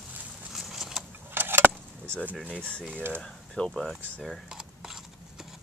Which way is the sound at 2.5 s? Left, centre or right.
Left.